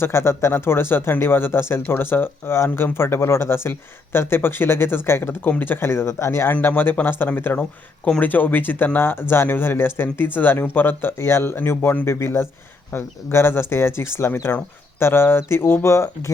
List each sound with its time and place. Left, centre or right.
0.0 s speech: left
6.5 s speech: left
7.6 s speech: centre
8.2 s speech: left